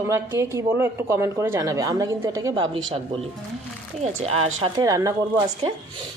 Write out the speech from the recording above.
তোমরা কে কী বলো একটু কমেন্ট করে জানাবে। আমরা কিন্তু এটাকে বাবরি শাক বলি, ঠিক আছে। আর সাথে রান্না করব আজকে।